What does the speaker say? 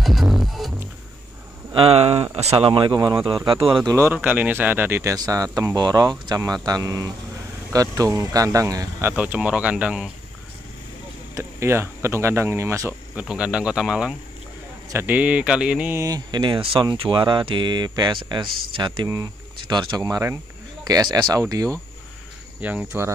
Assalamualaikum warahmatullahi wabarakatuh. Halo dulur, kali ini saya ada di Desa Temboro, Kecamatan Kedung Kandang ya, atau Cemoro Kandang. Iya, Kedung Kandang ini masuk Kedung Kandang Kota Malang. Jadi kali ini sound juara di PSS Jatim Sidoarjo kemarin, GSS Audio yang juara.